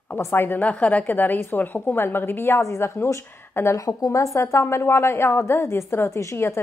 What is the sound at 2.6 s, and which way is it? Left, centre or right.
A woman's voice, left.